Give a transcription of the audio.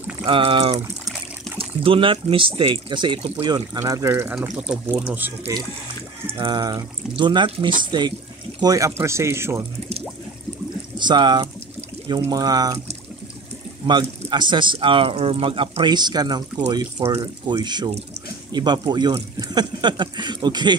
Do not mistake, kasi ito po yun, another ano po to, bonus, okay? Do not mistake koi appreciation sa yung mga mag-assess or mag-appraise ka ng koi for koi show. Iba po yun. Okay?